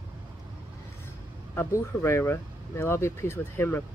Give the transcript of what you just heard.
Abu Hurairah, may Allah be pleased with him,